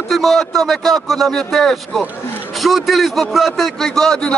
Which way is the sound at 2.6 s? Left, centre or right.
Centre.